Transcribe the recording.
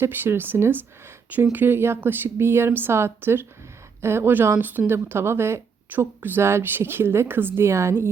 Pişirirsiniz. Çünkü yaklaşık bir yarım saattir ocağın üstünde bu tava ve çok güzel bir şekilde kızdı yani.